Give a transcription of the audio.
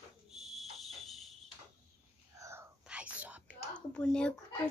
Vai, sobe. O boneco.